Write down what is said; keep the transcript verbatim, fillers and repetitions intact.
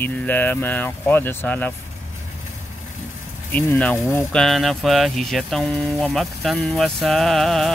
إلا ما قد سلف إنه كان فاحشة ومقتا وساء.